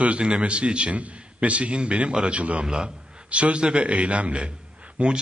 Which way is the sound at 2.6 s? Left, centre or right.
Centre.